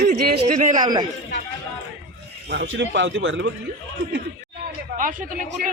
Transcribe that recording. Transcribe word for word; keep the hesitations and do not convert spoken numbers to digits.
GST नाही लावला. मावशीने पावती भरली बघ. मावशी, तुम्ही कुठून?